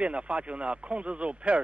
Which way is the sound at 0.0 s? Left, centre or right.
Right.